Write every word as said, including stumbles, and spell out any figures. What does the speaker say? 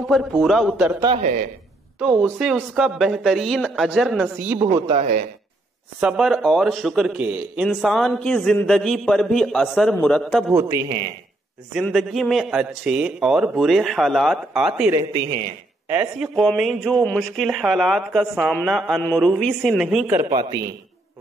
पर पूरा उतरता है तो उसे उसका बेहतरीन अजर नसीब होता है। सब्र और शुक्र के इंसान की ज़िंदगी पर भी असर मुरत्तब होते हैं। ज़िंदगी में अच्छे और बुरे हालात आते रहते हैं। ऐसी कौमें जो मुश्किल हालात का सामना अनमरूवी से नहीं कर पाती।